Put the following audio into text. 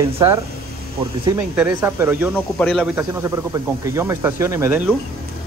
Pensar, porque sí me interesa, pero yo no ocuparía la habitación, no se preocupen, con que yo me estacione y me den luz.